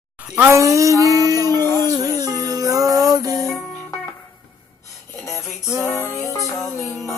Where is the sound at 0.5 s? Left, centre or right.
Right.